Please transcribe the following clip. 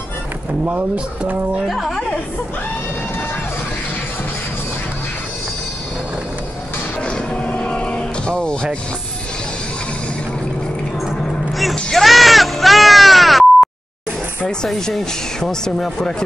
A mala do Star Wars. Da hora. Oh, Rex. Desgraça! É isso aí, gente. Vamos terminar por aqui.